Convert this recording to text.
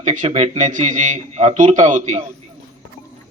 प्रत्यक्ष भेटण्याची जी आतुरता होती.